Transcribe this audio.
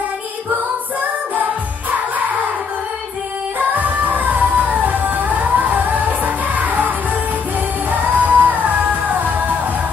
이 봉숭아 물들어. 물들어.